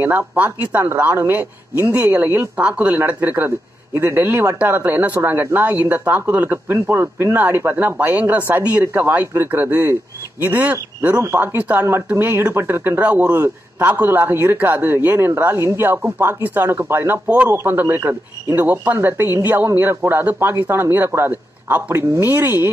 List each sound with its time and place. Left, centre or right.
0.0 s speech: right